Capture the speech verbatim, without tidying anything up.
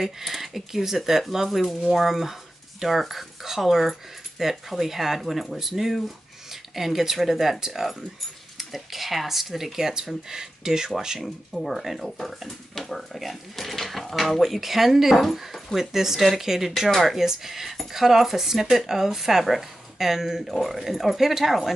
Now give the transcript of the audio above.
It gives it that lovely warm dark color that probably had when it was new, and gets rid of that um, that cast that it gets from dishwashing over and over and over again. Uh, what you can do with this dedicated jar is cut off a snippet of fabric and or, or paper towel and